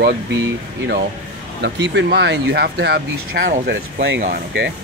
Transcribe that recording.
Rugby, you know. Now keep in mind, you have to have these channels that it's playing on, okay?